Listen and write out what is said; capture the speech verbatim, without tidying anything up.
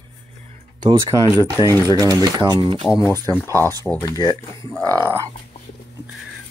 Those kinds of things are gonna become almost impossible to get. Uh,